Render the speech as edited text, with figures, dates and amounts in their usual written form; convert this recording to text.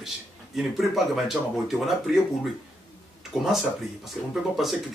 Il ne prie pas que on a prié pour lui. Tu commences à prier parce qu'on ne peut pas passer.